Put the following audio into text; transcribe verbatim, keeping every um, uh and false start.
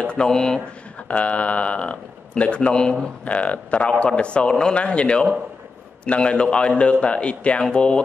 ក្នុងអឺនៅក្នុងតរោកុដសោតនោះណាញាតិញោម ហ្នឹងហើយ លោកឲ្យលើកថាអ៊ីទាំងវោ។